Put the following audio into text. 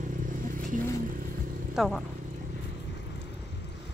Tao.